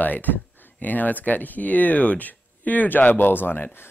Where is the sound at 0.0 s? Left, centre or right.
Left.